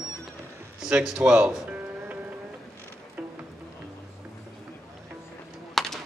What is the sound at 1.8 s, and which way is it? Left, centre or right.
Music, right.